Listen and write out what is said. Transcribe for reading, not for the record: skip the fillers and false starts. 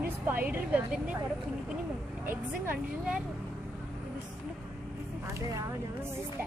Spider വെബിന്റെ കുറെ കുഞ്ഞു കുഞ്ഞു എഗ്സും കണ്ടിട്ടുണ്ടായിരുന്നു. അതെ, ആ ഞങ്ങൾ.